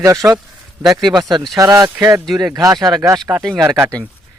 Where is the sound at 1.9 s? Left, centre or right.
Right.